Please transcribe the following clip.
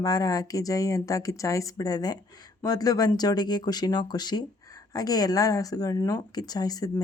ಭಾರ ಹಾಕಿ ಜೈ ಅಂತ ಕಿಚ್ಚಾಯಿಸ್ಬಿಡೋದೆ. ಮೊದಲು ಬಂದ ಜೋಡಿಗೆ ಖುಷಿನೋ ಖುಷಿ. ಹಾಗೆ ಎಲ್ಲ ರಾಸುಗಳನ್ನು ಕಿಚ್ಚಾಯಿಸಿದ.